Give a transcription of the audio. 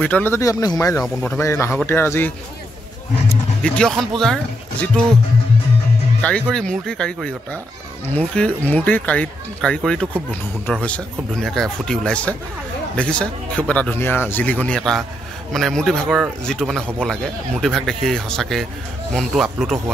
ভিতৰলৈ যদি আপুনি সোমাই যাওঁ, পোনপ্ৰথমে এই নাহৰকটীয়াৰ আজি দ্বিতীয়খন পূজাৰ যিটো কাৰিকৰী, মূৰ্তিৰ কাৰিকৰীকতা, মূৰ্তিৰ কাৰিকৰীটো খুব সুন্দৰ হৈছে, খুব ধুনীয়াকৈ ফুটি ওলাইছে। দেখিছে, খুব এটা ধুনীয়া জিলিকনি এটা মানে মূৰ্তিভাগৰ যিটো মানে হ'ব লাগে, মূৰ্তিভাগ দেখি সঁচাকৈ মনটো আপ্লুত হোৱা।